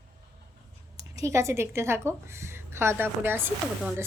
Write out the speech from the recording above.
ঠিক আছে, দেখতে থাকো, খাওয়া দাওয়া করে আসি, তারপর তোমাদের।